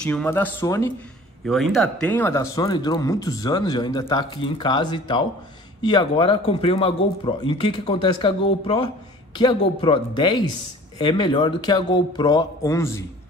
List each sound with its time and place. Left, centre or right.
0.0 s speech: centre
1.4 s speech: centre